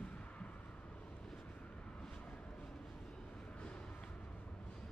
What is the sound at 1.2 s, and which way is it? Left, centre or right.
Vehicle, centre.